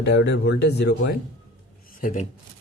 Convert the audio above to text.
ডায়োডের voltage 0.7।